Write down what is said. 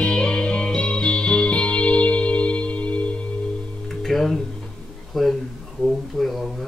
Can playing home, play along.